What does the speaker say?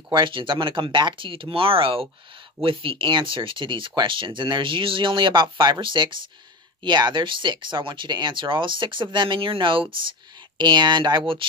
Questions. I'm going to come back to you tomorrow with the answers to these questions. And there's usually only about 5 or 6. Yeah, there's 6. So I want you to answer all 6 of them in your notes. And I will